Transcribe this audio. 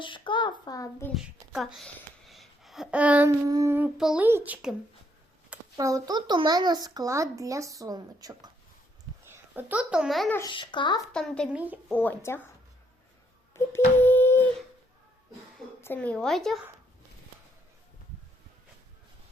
Шкаф, а більш така полички. А отут у мене склад для сумочок. Отут у мене шкаф, там, де мій одяг. Пі-пі. Це мій одяг.